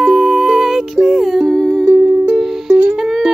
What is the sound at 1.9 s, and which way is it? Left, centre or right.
Music, right.